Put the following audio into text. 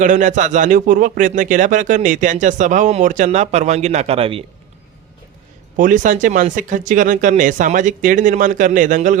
घडवण्याचा जाणीवपूर्वक प्रयत्न केल्याप्रकरणी त्यांच्या सभा व मोर्चांना परवानगी नाकारावी. पोलिसांचे मानसिक खच्चीकरण करणे, सामाजिक तेढ निर्माण करणे, दंगल.